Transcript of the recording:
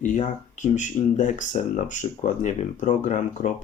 Jakimś indeksem, na przykład, nie wiem, program.